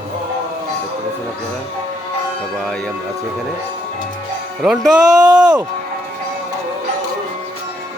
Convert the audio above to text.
দেখতে পাচ্ছেন আপনারা সবাই আমরা আছি এখানে। রন্টু।